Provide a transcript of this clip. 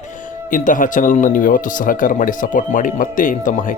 ಇಂತಹ ಚಾನಲನ್ನು ನೀವು ಯಾವತ್ತೂ ಸಹಕಾರ ಮಾಡಿ, ಸಪೋರ್ಟ್ ಮಾಡಿ. ಮತ್ತೆ ಇಂಥ ಮಾಹಿತಿ.